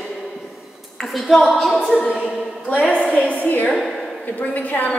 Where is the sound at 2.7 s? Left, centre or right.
Left.